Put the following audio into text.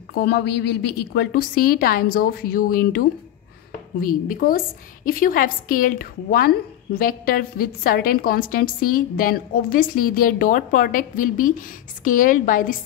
comma v will be equal to c times of u into v, because if you have scaled one vector with certain constant c, then obviously their dot product will be scaled by the